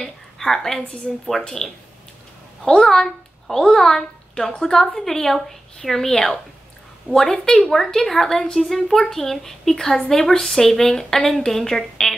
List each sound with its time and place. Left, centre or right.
0.0 s a sound: centre
1.1 s speech: centre
2.8 s a child's voice: centre
7.1 s a woman's voice: right
7.7 s speech: centre